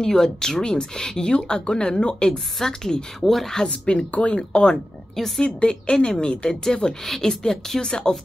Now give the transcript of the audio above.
Your dreams, you are going to know exactly what has been going on. You see, the enemy, the devil, is the accuser of